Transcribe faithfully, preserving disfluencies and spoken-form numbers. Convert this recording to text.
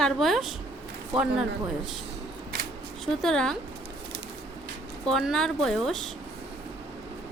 কার বয়স? কন্যার বয়স। সুতরাং কন্যার বয়স।